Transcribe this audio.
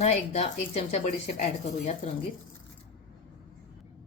पुन्हा एकदा 1 चमचा बडीशेप ॲड करूयात रंगीत.